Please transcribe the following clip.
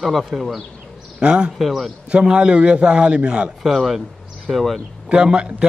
Ala, feewaani. Han? Feewaani. So mi haali o wiya sa haali mi haala. Feewaani, feewaani. Te